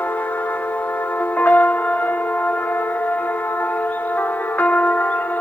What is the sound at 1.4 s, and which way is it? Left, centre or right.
Music, left.